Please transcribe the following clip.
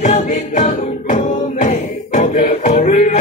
David na lung kum e. Bible khou rui.